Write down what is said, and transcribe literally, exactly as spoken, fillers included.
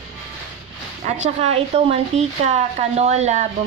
At saka ito, mantika, canola.